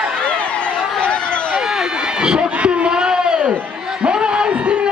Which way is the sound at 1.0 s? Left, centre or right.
Left.